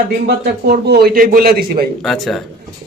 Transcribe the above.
ডিম বাচ্চা করবো ওইটাই বলে দিছি ভাই। আচ্ছা।